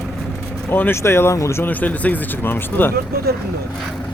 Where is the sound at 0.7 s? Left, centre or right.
Left.